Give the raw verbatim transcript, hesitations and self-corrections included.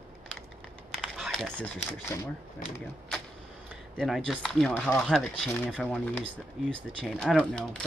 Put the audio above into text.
Oh, I got scissors here somewhere. There we go. Then I just, you know, I'll have a chain if I want to use the, use the chain. I don't know.